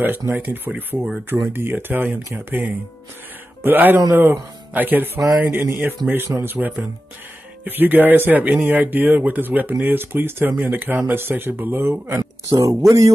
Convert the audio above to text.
1944 during the Italian campaign. But I don't know. I can't find any information on this weapon. If you guys have any idea what this weapon is, please tell me in the comments section below. So what do you